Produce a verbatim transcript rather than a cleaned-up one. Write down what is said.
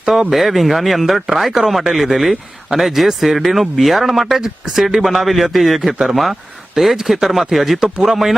તો બે વીંઘાની અંદર ટ્રાય કરવા માટે લીધેલી અને જે શેરડીનું બિયારણ માટે જ શેરડી બનાવેલી હતી એ ખેતરમાં, તો એ જ ખેતરમાંથી હજી તો પૂરા મહિના.